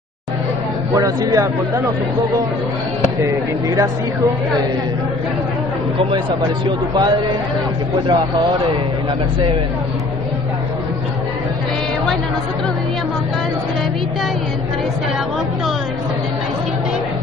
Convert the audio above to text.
Bueno, Silvia, contanos un poco que integrás hijo, cómo desapareció tu padre, que fue trabajador en la Mercedes-Benz. Bueno, nosotros vivíamos acá en Ciudad Evita y el 13 de agosto del 77.